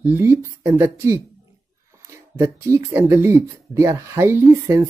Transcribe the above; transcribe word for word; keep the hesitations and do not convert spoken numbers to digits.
Lips and the cheek. The cheeks and the lips, they are highly sensitive.